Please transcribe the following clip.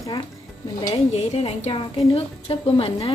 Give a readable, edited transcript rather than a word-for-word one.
Đó, mình để như vậy để bạn cho cái nước súp của mình á.